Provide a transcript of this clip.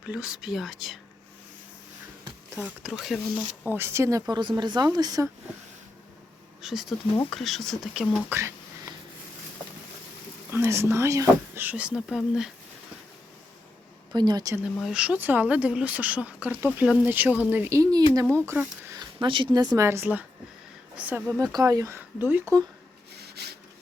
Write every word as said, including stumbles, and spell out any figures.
Плюс п'ять. Так, трохи воно. О, стіни порозмерзалися. Щось тут мокре, що це таке мокре? Не знаю. Щось, напевне, поняття не маю, що це, але дивлюся, що картопля нічого не в інії, не мокра, значить, не змерзла. Все, вимикаю дуйку.